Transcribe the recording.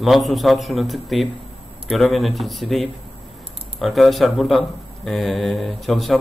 Mouse'un sağ tuşuna tıklayıp görev yöneticisi deyip arkadaşlar buradan çalışan.